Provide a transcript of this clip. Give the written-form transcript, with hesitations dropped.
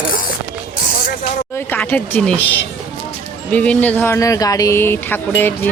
ওই কাঠের জিনিস, বিভিন্ন ধরনের গাড়ি, ঠাকুরের।